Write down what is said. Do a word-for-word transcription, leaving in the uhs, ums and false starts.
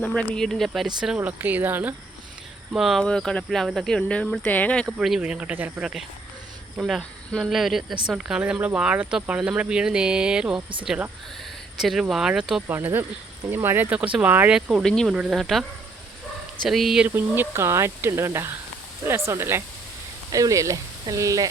നമ്മുടെ വീടിന്റെ പരിസരങ്ങളൊക്കെ ഇതാണ്. മാവ്, കടപ്പിലാവ് ഇതൊക്കെ ഉണ്ട്. നമ്മൾ തേങ്ങയൊക്കെ പൊഴിഞ്ഞ് വീഴും കേട്ടോ ചിലപ്പോഴൊക്കെ. കണ്ടോ, നല്ല ഒരു രസമുണ്ട് കാണാൻ. നമ്മുടെ വാഴത്തോപ്പാണ്. നമ്മുടെ വീട് നേരെ ഓപ്പോസിറ്റുള്ള ചെറിയൊരു വാഴത്തോപ്പാണിത്. ഇനി മഴയത്തെ കുറച്ച് വാഴയൊക്കെ ഒടിഞ്ഞു വീണിടുന്നത് കേട്ടോ. ചെറിയൊരു കുഞ്ഞു കാറ്റുണ്ട് കണ്ടോ, നല്ല രസമുണ്ടല്ലേ, അടിപൊളിയല്ലേ, നല്ല.